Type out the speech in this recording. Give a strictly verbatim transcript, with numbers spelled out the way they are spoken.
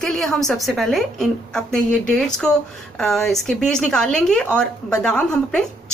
के लिए हम सबसे पहले इन अपने ये डेट्स को इसके बीज निकाल लेंगे और बादाम हम अपने।